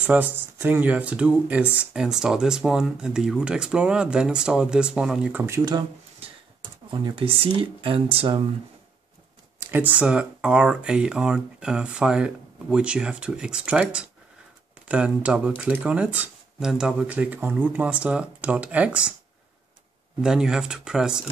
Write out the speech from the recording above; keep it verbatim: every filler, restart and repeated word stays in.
First thing you have to do is install this one, the Root Explorer, then install this one on your computer, on your P C, and um, it's a R A R uh, file which you have to extract. Then double click on it, then double click on rootmaster dot x. Then you have to press